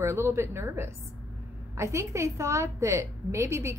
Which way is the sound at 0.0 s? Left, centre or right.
Right.